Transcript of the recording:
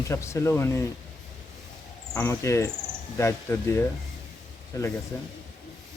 সাহেব ছিল, উনি আমাকে দায়িত্ব দিয়ে চলে গেছেন।